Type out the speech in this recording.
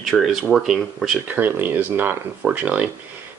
Feature is working, which it currently is not, unfortunately.